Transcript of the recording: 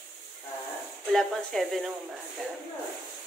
Wala pang 7 ng umaga.